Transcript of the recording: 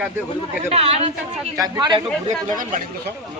চারদিকটা একটু ঘুরে তুলে দেন বাড়িগুলো সব।